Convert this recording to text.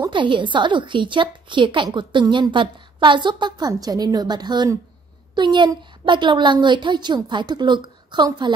Cũng thể hiện rõ được khí chất, khía cạnh của từng nhân vật và giúp tác phẩm trở nên nổi bật hơn. Tuy nhiên, Bạch Lộc là người theo trường phái thực lực, không phải là.